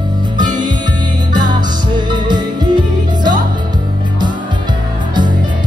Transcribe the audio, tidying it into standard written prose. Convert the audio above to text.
I na szyi co?